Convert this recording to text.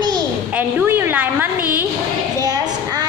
And do you like money? Yes, I.